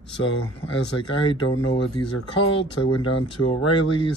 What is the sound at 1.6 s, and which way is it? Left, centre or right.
Speech, centre.